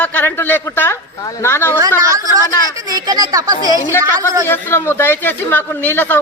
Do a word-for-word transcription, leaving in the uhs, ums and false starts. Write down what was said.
Current లేకుండా నానా అవస్థ పడుతున్నామన్నా. ఇక్కడనే తపస్సు చేసి ఇంట్లో తపస్సు చేస్తున్నాము. దయచేసి మాకు నీళ్ళ.